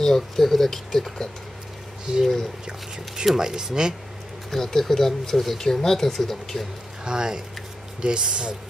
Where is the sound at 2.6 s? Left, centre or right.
Right.